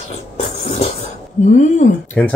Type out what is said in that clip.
괜찮아?